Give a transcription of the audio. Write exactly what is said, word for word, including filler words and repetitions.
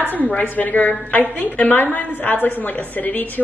Add some rice vinegar. I think in my mind this adds like some like acidity to